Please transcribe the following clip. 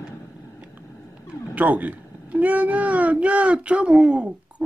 Czołgi. Nie, nie, nie, czemu?